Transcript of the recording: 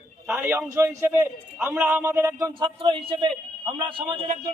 তারই অংশ হিসেবে আমরা আমাদের একজন ছাত্র হিসেবে, আমরা সমাজের একজন।